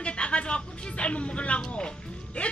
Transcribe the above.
개 따가지고 국시 삶아 먹으려고.